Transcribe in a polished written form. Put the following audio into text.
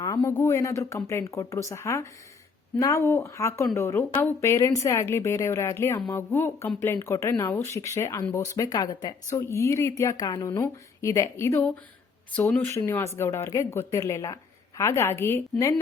ಆ ಮಗು ಏನಾದರೂ ಕಂಪ್ಲೇಂಟ್ ಕೊಟ್ಟರು ಸಹ ನಾವು ಹಾಕೊಂಡವರು, ನಾವು ಪೇರೆಂಟ್ಸೇ ಆಗಲಿ ಬೇರೆಯವರೇ ಆಗಲಿ, ಆ ಮಗು ಕಂಪ್ಲೇಂಟ್ ಕೊಟ್ಟರೆ ನಾವು ಶಿಕ್ಷೆ ಅನುಭವಿಸ್ಬೇಕಾಗತ್ತೆ. ಸೊ ಈ ರೀತಿಯ ಕಾನೂನು ಇದೆ. ಇದು ಸೋನು ಶ್ರೀನಿವಾಸ್ ಗೌಡ ಅವ್ರಿಗೆ ಗೊತ್ತಿರಲಿಲ್ಲ. ಹಾಗಾಗಿ ನಿನ್ನೆ.